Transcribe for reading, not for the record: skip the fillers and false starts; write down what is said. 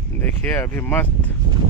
देखिए अभी मस्त।